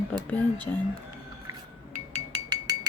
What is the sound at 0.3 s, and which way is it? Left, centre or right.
Speech, centre.